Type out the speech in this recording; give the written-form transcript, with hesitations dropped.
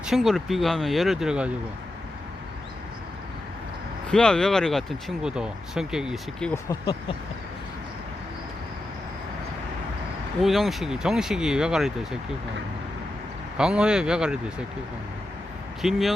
친구를 비교하면 예를 들어 가지고 그와 외가리 같은 친구도 성격이 있을 끼고 우종식이, 종식이 외가리도 있을 끼고, 강호의 외가리도 있을 끼고, 김명.